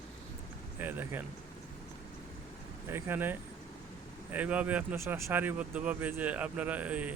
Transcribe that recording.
এই দেখেন, এখানে এইভাবে আপনার সারিবদ্ধভাবে যে আপনারা এই।